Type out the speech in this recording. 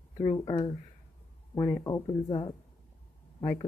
Through earth when it opens up like a